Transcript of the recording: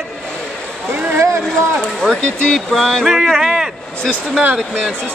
Clear your head, Eli. Work it deep, Brian. Clear your head. Systematic, man.